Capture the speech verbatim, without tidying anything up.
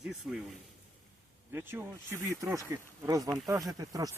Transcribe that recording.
Зі сливою. Для чого? Щоб її трошки розвантажити, трошки.